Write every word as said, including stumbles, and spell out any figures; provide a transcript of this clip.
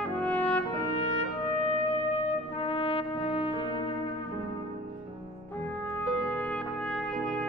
(no speech)